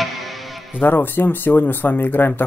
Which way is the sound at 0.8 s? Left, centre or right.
Left.